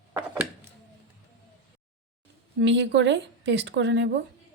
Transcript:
মিহি করে পেস্ট করে নেব।